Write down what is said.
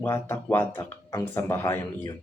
Watak-watak ang sambahayang iyon.